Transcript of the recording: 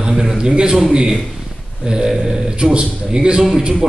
하면은 연개소문이 죽었습니다. 연개소문이 죽고.